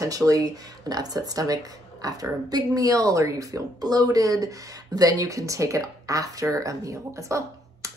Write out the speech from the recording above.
Potentially an upset stomach after a big meal, or you feel bloated, then you can take it after a meal as well.